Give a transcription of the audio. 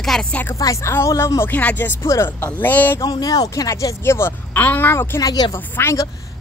I got to sacrifice all of them, or can I just put a leg on there, or can I just give an arm, or can I give a finger?